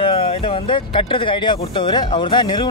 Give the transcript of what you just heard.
இதை வந்து கட்டுறதுக்கு ஐடியா கொடுத்தவர் அவர் தான்.